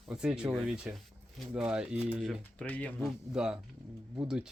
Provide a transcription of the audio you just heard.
Оцей чоловіче. Да, і Дуже приємно. Да, будуть.